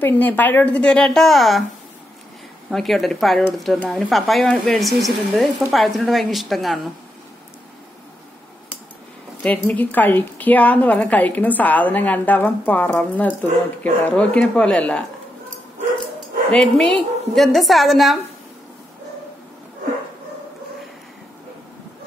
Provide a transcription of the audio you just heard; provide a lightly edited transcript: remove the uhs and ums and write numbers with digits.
പിന്നെ പഴം എടുത്തിട്ട് വരാട്ടോ. നോക്കിയോട്ടെ, ഒരു പഴം എടുത്തിട്ട് വന്നാ. അവന് പപ്പായ മേടിച്ച് വെച്ചിട്ടുണ്ട്. ഇപ്പൊ പഴത്തിനോട് ഭയങ്കര ഇഷ്ടം കാണുന്നു. റെഡ്മിക്ക് കഴിക്കാന്ന് പറഞ്ഞ കഴിക്കുന്ന സാധനം കണ്ട അവൻ പറന്നെത്തും. നോക്കിക്കോട്ടെ, റോക്കിനെ പോലെയല്ല. റെഡ്മി, ഇതെന്താ സാധനം?